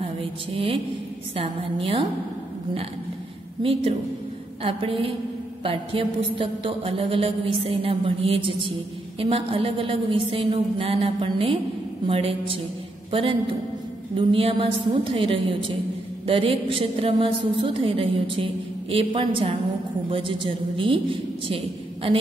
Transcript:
આવે છે સામાન્ય જ્ઞાન. મિત્રો, આપણે પાઠ્યપુસ્તક તો અલગ અલગ વિષયના ભણીએ જ છીએ, એમાં અલગ અલગ વિષયનું જ્ઞાન આપણને મળે જ છે, પરંતુ દુનિયામાં શું થઈ રહ્યું છે, દરેક ક્ષેત્રમાં શું શું થઈ રહ્યું છે એ પણ જાણવું ખૂબ જ જરૂરી છે. અને